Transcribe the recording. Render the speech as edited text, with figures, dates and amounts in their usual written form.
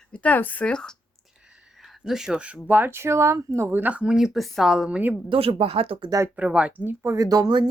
Вітаю всіх. Ну що ж, бачила в новинах, мені писали, мені дуже багато кидають приватні повідомлення.